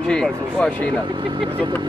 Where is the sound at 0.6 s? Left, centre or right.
Left.